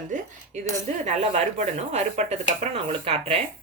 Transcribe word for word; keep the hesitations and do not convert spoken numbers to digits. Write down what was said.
வந்து இது வந்து நல்லா வறுபடணும். வறுபட்டதுக்கப்புறம் நான் உங்களுக்கு காட்டுறேன்.